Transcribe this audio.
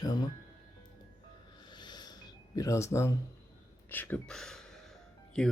Ama birazdan çıkıp.